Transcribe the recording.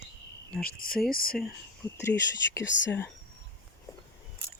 Нарциси потрішечки все.